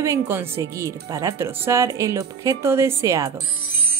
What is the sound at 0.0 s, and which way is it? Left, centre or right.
Speech, centre.